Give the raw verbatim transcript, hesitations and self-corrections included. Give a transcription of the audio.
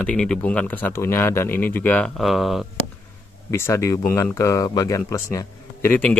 Nanti ini dihubungkan ke satunya dan ini juga eh, bisa dihubungkan ke bagian plusnya. Jadi tinggal